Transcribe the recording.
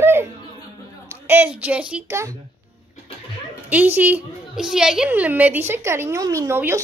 Es Jessica. Y si alguien me dice cariño, mi novio.